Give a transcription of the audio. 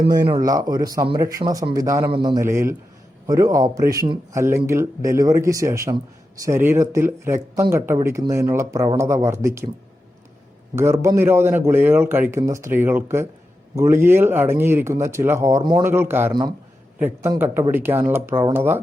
ന്നതിനുള്ള ഒരു സംരക്ഷണ സംവിധാനമെന്ന നിലയിൽ ഒരു ഓപ്പറേഷൻ അല്ലെങ്കിൽ ഡെലിവറിക്ക് ശേഷം ശരീരത്തിൽ രക്തം കട്ടപിടിക്കുന്നതിനുള്ള പ്രവണത വർദ്ധിക്കും. ഗർഭനിരോധന ഗുളികകൾ കഴിക്കുന്ന സ്ത്രീകൾക്ക് ഗുളികയിൽ അടങ്ങിയിരിക്കുന്ന ചില ഹോർമോണുകൾ കാരണം രക്തം കട്ടപിടിക്കാനുള്ള പ്രവണത.